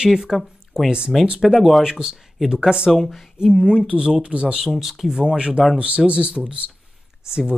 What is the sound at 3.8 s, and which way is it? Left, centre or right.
Speech, right.